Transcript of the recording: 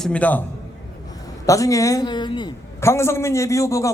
있습니다. 나중에 강성민 예비후보가.